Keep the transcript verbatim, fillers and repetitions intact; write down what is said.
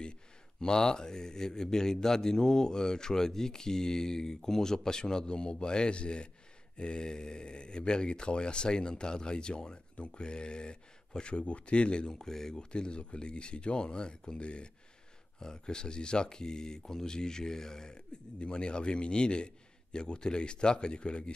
Ma è, è verità di noi, eh, cioè di che come sono appassionato del mio paese, eh, è vero che lavoro assai in la tradizione, dunque faccio le curtelle, dunque le curtelle sono quelle che si chiamano, eh, quando, eh, questa si sa che quando si dice eh, di maniera femminile, di curtella di stacca, di quella che